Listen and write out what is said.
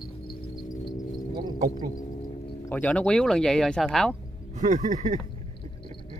Quấn cục luôn. Ôi trời, nó quýu lên vậy rồi sao tháo?